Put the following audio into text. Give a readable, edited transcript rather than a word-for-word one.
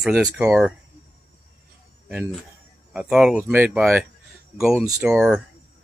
For this car, and I thought it was made by Goldenstar.